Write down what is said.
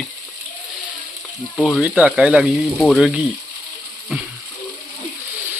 पोहवी टाकायला लागली पोरगी.